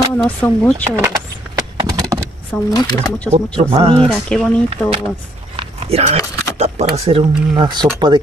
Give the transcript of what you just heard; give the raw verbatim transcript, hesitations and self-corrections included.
No son muchos. Son muchos, Mira, muchos, muchos. Más. Mira, qué bonitos. Mira, está para hacer una sopa de